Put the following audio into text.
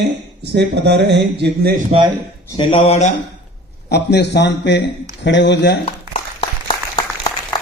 से पधारे हैं जिग्नेश भाई छेलावाड़ा, अपने स्थान पे खड़े हो जाए।